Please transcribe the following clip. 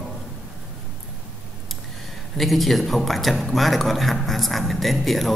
នេះគឺជាសភៅបាក់ចិត្តមួយក្បាលដែលគាត់ហាត់បានស្អាតមែនទែនពាក្យ។